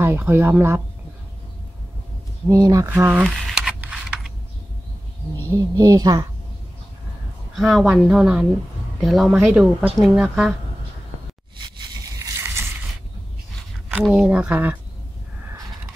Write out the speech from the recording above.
ขอยอมรับ นี่นะคะ นี่ค่ะ5 วันเท่านั้น เดี๋ยวเรามาให้ดูแป๊บนึงนะคะ นี่นะคะ